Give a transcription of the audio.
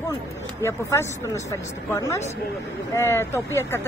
Οι αποφάσεις των ασφαλιστικών μας, τα οποία